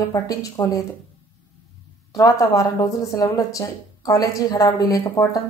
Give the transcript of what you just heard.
పట్టించుకోలేదు. తర్వాత వారం రోజులు సెలవులు వచ్చాయి. కాలేజీ హడావుడి లేకపోవటం,